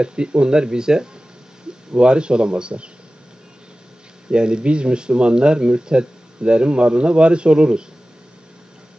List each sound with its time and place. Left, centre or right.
0.0 s speech: right
4.3 s speech: right